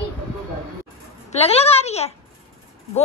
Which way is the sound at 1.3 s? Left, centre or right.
Centre.